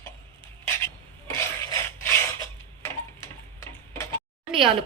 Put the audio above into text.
ధనియాలు.